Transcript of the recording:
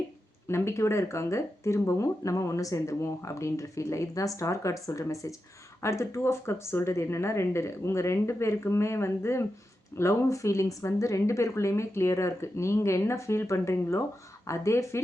நம்பிக்கையோடு இருக்காங்க. திரும்பவும் நம்ம ஒன்று சேர்ந்துருவோம் அப்படின்ற ஃபீலில். இதுதான் ஸ்டார் கார்டு சொல்கிற மெசேஜ். அடுத்து two of cups சொல்கிறது என்னென்னா, உங்கள் ரெண்டு பேருக்குமே வந்து லவ் ஃபீலிங்ஸ் வந்து ரெண்டு பேருக்குள்ளேயுமே கிளியராக இருக்குது. நீங்கள் என்ன ஃபீல் பண்ணுறீங்களோ அதே ஃபீல்.